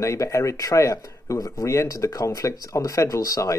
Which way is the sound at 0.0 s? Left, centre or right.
Left.